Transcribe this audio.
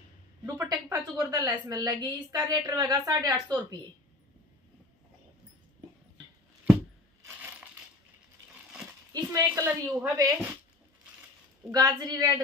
दुपट्टे के पास चौगरदे लेस मिलेगी। इसका रेट रहेगा 850 रुपये। इसमें एक कलर you है बे, गाजरी रेड।